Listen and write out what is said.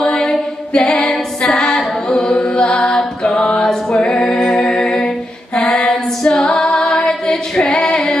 Then saddle up God's word and start the trail.